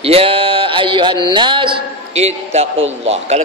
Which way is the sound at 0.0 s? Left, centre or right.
Right.